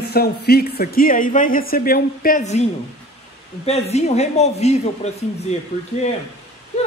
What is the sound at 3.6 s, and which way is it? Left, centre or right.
Speech, left.